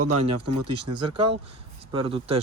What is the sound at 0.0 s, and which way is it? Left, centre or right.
Speech, right.